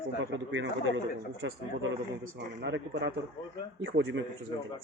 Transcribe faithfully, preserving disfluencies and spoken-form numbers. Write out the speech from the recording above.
Pompa produkuje nam wodę lodową. Wówczas tą wodę lodową wysyłamy na rekuperator i chłodzimy poprzez wentylację.